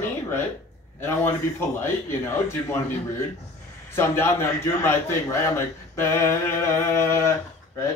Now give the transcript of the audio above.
Me, right? And I want to be polite, you know, didn't want to be rude. So I'm down there, I'm doing my thing, right? I'm like, right?